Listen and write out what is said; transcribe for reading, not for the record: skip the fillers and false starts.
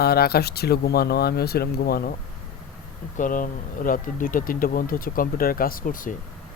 আর আকাশ ছিল ঘুমানো, আমিও ছিলাম ঘুমানো, কারণ রাতে 2টা 3টা পর্যন্ত হচ্ছে কম্পিউটারে কাজ করছি।